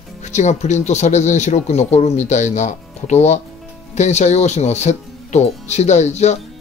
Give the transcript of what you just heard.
縁がプリントされずに白く残るみたいなことは、転写用紙のセット次第じゃ。